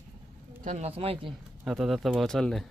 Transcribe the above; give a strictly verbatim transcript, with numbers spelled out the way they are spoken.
त्यांनाच माहिती. आता दत्ता भाऊ चाललंय.